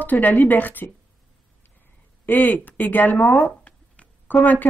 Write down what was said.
La liberté. Et également, comme un cœur.